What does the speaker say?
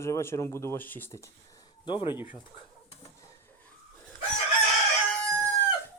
Вже вечором буду вас чистити. Добре, дівчатка?